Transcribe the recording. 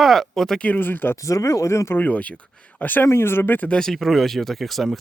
Отакий результат. Зробив один прольотик. А ще мені зробити 10 прольотів таких самих.